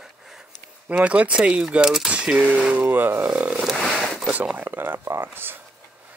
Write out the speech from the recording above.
I mean, like, let's say you go to, of course I won't have it in that box.